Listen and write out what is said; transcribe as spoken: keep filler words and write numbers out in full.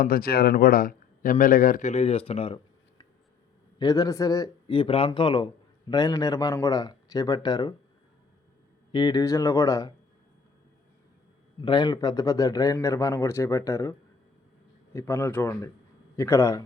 చేయాలని కూడా ఎమ్మెల్యే గారు తెలియజేస్తున్నారు. ఏదైనా సరే ఈ ప్రాంతంలో డ్రైన్ల నిర్మాణం కూడా చేపట్టారు. ఈ డివిజన్లో కూడా డ్రైన్లు, పెద్ద పెద్ద డ్రైన్ నిర్మాణం కూడా చేపట్టారు. ఈ పనులు చూడండి ఇక్కడ.